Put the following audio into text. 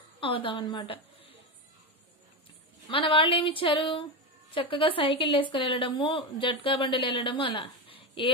అవుతాం అన్నమాట. మన వాళ్ళు ఏమి ఇచ్చారు? చక్కగా సైకిల్ వేసుకుని వెళ్ళడము, జట్కా బండిలు వెళ్ళడము అలా. ఏ